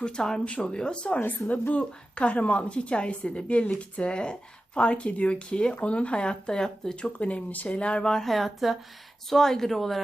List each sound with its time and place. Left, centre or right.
0.0 s a woman's voice: centre
1.4 s speech: left
1.8 s a woman's voice: left
7.0 s a woman's voice: left
8.0 s speech: centre
8.3 s a woman's voice: centre